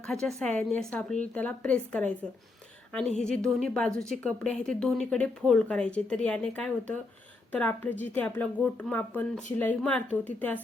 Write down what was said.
नखाच्या साहाय्याने असं आपल्याला त्याला प्रेस करायचं आणि हे जे दोन्ही बाजूचे कपडे आहेत ते दोन्हीकडे फोल्ड करायचे. तर याने काय होतं, तर आपलं जिथे आपला गोट मापन शिलाई मारतो तिथे असं.